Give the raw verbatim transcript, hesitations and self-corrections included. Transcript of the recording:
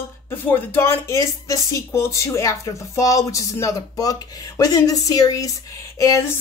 Before the Dawn is the sequel to After the Fall, which is another book within the series, and this